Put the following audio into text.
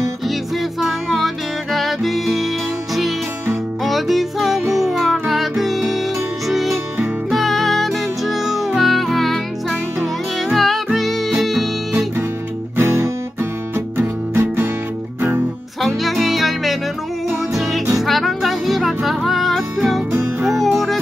이 세상 어딜 가든지 어디서 무얼 하든지 나는 주와 항상 동행하리. 성령의 열매는 오직 사랑과 희락과 화평, 오래.